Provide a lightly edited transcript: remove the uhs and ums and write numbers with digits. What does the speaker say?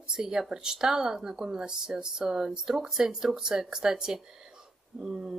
Я прочитала, ознакомилась с инструкцией. Инструкция, кстати,